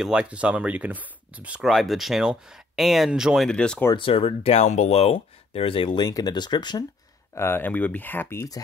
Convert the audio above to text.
You like this, remember you can subscribe to the channel and join the Discord server down below. There is a link in the description, and we would be happy to